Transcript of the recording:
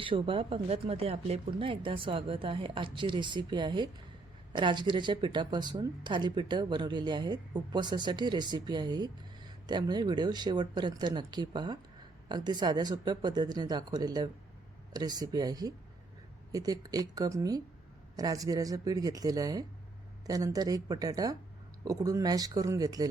शोभा पंगतमध्ये आपले पुन्हा एकदा स्वागत आहे. आजची रेसिपी आहे राजगिऱ्याच्या पिठापासून थालीपीठं बनवलेली आहेत. उपवासासाठी रेसिपी आहे, त्यामुळे व्हिडिओ शेवटपर्यंत नक्की पहा. अगदी साध्या सोप्या पद्धतीने दाखवलेल्या रेसिपी आहे. इथे एक कप मी राजगिऱ्याचं पीठ घेतलेलं आहे. त्यानंतर एक बटाटा उकडून मॅश करून घेतलेला.